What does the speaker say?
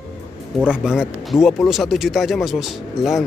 Murah banget, 21 juta aja Mas Bos.